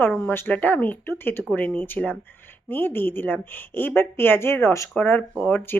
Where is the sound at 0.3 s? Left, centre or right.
Left.